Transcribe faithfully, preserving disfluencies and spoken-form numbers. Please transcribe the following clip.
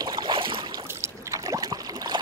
(no speech)